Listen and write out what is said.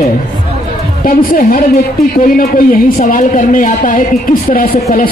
तब से हर व्यक्ति कोई ना कोई यही सवाल करने आता है कि किस तरह से कलश।